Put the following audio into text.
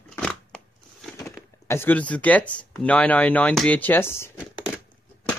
As good as it gets, 999 VHS.